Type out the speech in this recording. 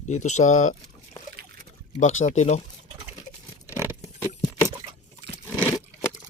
Dito sa box natin, no.